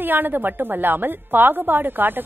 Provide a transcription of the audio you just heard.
மட்டுமல்லாமல் பாகுபாடு காட்ட.